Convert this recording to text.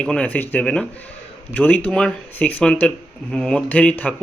কোনো অ্যাসিস্ট দেবে না। যদি তোমার 6 মান্থের মধ্যেই থাকো।